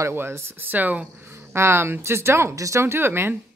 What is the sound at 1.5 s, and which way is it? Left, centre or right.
Speech, right.